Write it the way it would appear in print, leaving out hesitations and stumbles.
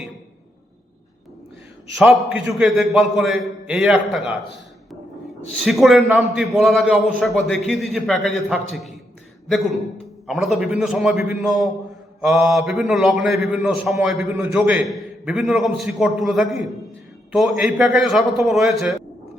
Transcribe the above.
সব কিছুকে দেখভাল করে এই একটা গাছ। শিকড়ের নামটি বলার আগে অবশ্য একবার দেখিয়ে দিই যে প্যাকেজে থাকছে কি। দেখুন, আমরা তো বিভিন্ন সময় বিভিন্ন লগ্নে, বিভিন্ন সময়, বিভিন্ন যোগে বিভিন্ন রকম শিকড় তুলে থাকি। তো এই প্যাকেজে সর্বপ্রথম রয়েছে।